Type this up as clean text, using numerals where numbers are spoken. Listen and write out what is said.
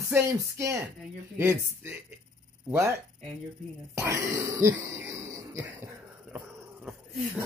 Same skin. And your penis. It's what? And your penis.